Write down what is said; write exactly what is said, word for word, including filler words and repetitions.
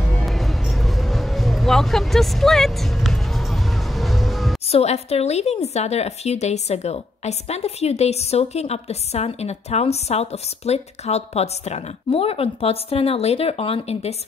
Welcome to Split! So after leaving Zadar a few days ago, I spent a few days soaking up the sun in a town south of Split called Podstrana. More on Podstrana later on in this